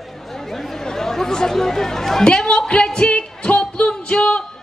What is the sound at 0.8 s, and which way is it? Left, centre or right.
Speech, centre.